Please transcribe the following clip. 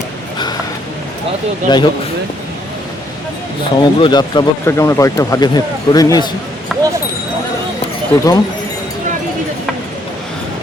যাই হোক, সমগ্র যাত্রাপথটাকে আমরা কয়েকটা ভাগে ভাগ করে নিয়েছি। প্রথম।